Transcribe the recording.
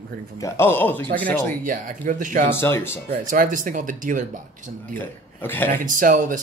Recruiting for money. Oh, so you can sell. I can actually, yeah, I can go to the shop. You can sell yourself. Right. So I have this thing called the dealer bot because I'm a dealer. Okay. And I can sell this.